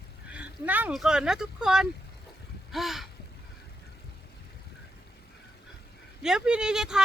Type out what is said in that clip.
นั่งก่อนนะทุกคน เดี๋ยวพี่นีจะท